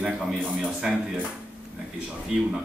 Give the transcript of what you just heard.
Ami a Szentléleknek és a Fiúnak.